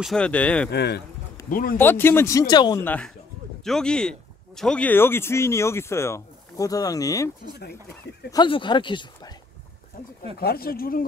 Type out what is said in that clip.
오셔야 돼. 예. 물은 버티면 진짜 혼나. 저기 여기 주인이 여기 있어요. 고 사장님. 한 수 가르쳐줘 빨리. 가르쳐 주는.